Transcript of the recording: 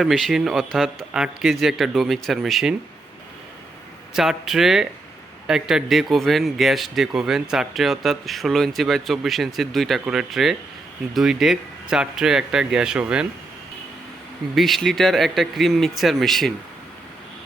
Machine, অর্থাৎ 8 KG একটা do mixture machine, 4 tray একটা deck oven, gas deck oven, 4 tray অর্থাৎ 16 inch by 24 ইঞ্চির দুইটা করে tray, 2 day, 4 tray একটা gas oven, 20 litre একটা cream mixture machine.